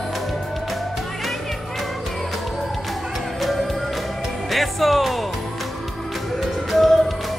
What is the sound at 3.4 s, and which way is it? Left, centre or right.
Music, centre.